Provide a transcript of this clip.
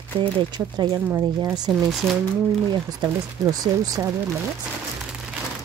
De hecho trae almohadillas, se me hicieron muy muy ajustables. Los he usado, hermanas.